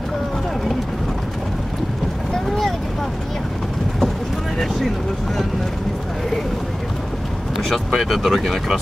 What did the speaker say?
Куда вы едете? Там негде, пап, ехать. Уж вы на вершину, вы же, наверное, не знаю, куда заехали. Ну, сейчас по этой дороге на Красную.